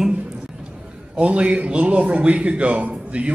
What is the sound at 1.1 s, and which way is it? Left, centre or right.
A man's voice, right.